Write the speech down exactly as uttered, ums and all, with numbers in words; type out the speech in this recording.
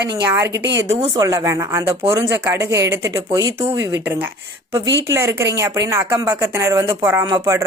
நீங்க யாருக்கிட்டையும் எதுவும் சொல்ல வேணாம். அந்த பொரிஞ்ச கடுகை எடுத்துட்டு போய் தூவி விட்டுருங்க. இப்ப வீட்டுல இருக்கிறீங்க அப்படின்னு அக்கம் பக்கத்தினர் வந்து பொறாமப்படுற.